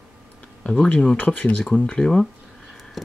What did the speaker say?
Also wirklich nur ein Tröpfchen Sekundenkleber.